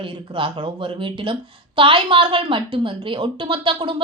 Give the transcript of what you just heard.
இருக்கிறார்கள். ஒவ்வொரு வீட்டிலும் தாய்மார்கள் மட்டுமின்றி ஒட்டுமொத்த குடும்ப.